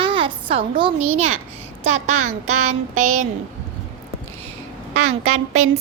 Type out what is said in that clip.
สองรูปนี้เนี่ยจะต่างกันเป็น